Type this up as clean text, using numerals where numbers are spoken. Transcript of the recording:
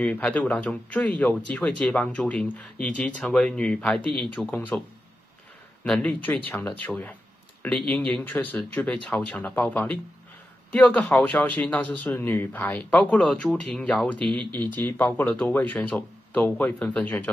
女排队伍当中最有机会接班朱婷，以及成为女排第一主攻手能力最强的球员。李盈莹确实具备超强的爆发力。第二个好消息，那就是女排，包括了朱婷、姚迪以及包括了多位选手都会纷纷选择。